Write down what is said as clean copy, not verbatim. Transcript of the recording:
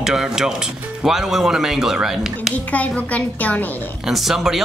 Don't. Why don't we want to mangle it, Ryden? Because we're going to donate it. And somebody